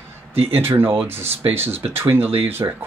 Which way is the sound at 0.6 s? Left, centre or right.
Right.